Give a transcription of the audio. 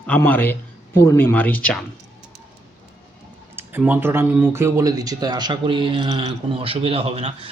আমারে পূর্ণিমারি চান। এই মন্ত্রটা আমি মুখেও বলে দিচ্ছি, তাই আশা করি কোনো অসুবিধা হবে না।